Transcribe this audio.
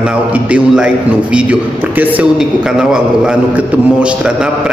E dê um like no vídeo, porque esse é o único canal angolano que te mostra na